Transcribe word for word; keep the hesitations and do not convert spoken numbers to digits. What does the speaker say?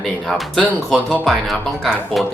นั่นเองครับ ซึ่งคนทั่วไปนะครับต้องการโปร